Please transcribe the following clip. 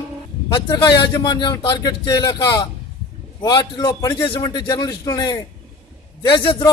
పత్రికా యాజమాన్యాలను టార్గెట్ చేయలేక వాటిలో పనిచేసేటువంటి జర్నలిస్టులని దేశద్రోహ.